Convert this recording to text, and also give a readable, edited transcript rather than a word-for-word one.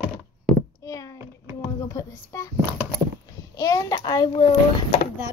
And you want to go put this back. And I will, that.